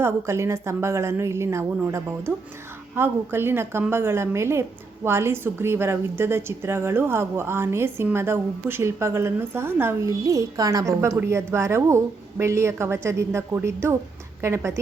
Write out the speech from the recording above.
ಹಾಗೂ ಕಲ್ಲಿನ ಸ್ತಂಭಗಳನ್ನು ಇಲ್ಲಿ ನಾವು ನೋಡಬಹುದು. ಹಾಗೂ ಕಲ್ಲಿನ ಕಂಬಗಳ ಮೇಲೆ ವಾಲಿ ಸುಗ್ರೀವರ ಯುದ್ಧದ ಚಿತ್ರಗಳು ಹಾಗೂ ಆನೆ ಸಿಂಹದ ಹುಬ್ಬು ಶಿಲ್ಪಗಳನ್ನು ಸಹ ನಾವು ಇಲ್ಲಿ ಕಾಣಬಹುದು. ಗರ್ಭಗುಡಿಯ ದ್ವಾರವು ಬೆಳ್ಳಿಯ ಕವಚದಿಂದ ಕೂಡಿದ್ದು ಗಣಪತಿ.